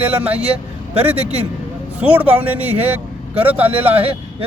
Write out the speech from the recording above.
नाही आहे, तरी देखील सूड भावनेने हे करत आलेलं आहे. हे.